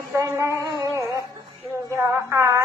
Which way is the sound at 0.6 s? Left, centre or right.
Right.